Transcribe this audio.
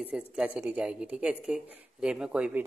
क्या चली जाएगी, ठीक है। इसके रे में कोई भी।